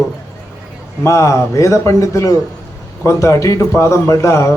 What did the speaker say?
మా వేద పండితులు కొంత అటు ఇటు పాదం పడ్డా.